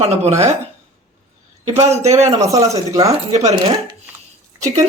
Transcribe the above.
பண்ண போகிறேன். இப்போ அதுக்கு தேவையான மசாலா சேர்த்துக்கலாம். இங்கே பாருங்கள், சிக்கன்.